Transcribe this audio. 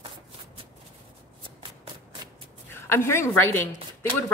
I'm hearing writing. They would